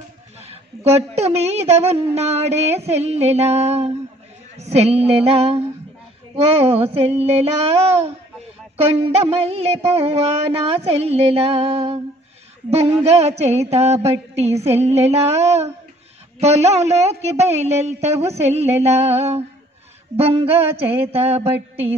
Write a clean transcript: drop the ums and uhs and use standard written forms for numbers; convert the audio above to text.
గొట్టు మీద ఉన్నాడే సెల్లెలా, సెల్లెలా ఓ సెల్లెలా, కొండ మల్లె పువ్వా నా సెల్లెలా, బుంగ చేత బట్టి సెల్లెలా, పొలంలోకి బయలెళ్తావు సెల్లెలా, బుంగ చేత బట్టి.